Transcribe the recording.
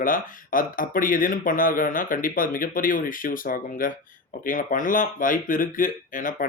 அப்படி ஏதேனும் பண்ணார்கள்னா கண்டிப்பாக மிகப்பெரிய ஒரு இஷ்யூஸ் ஆகுங்க. ஓகேங்களா? பண்ணலாம், வாய்ப்பு இருக்குது. ஏன்னா.